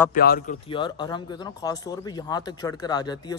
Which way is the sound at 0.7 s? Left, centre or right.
Centre.